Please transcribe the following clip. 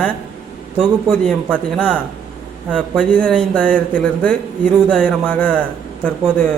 தொகுப்பூதியம் பார்த்திங்கன்னா 15,000த்திலிருந்து 20,000 தற்போது.